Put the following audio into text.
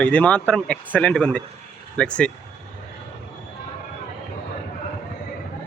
ఇది మాత్రం ఎక్సలెంట్గా ఉంది ఫ్లెక్సీ.